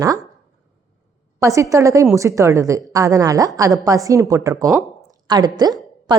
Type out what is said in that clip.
பசித்தழுகை முசித்தழுது, அதனால் அதை பசின்னு போட்டிருக்கோம். அடுத்து.